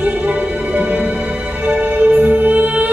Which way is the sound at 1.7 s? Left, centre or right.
Right.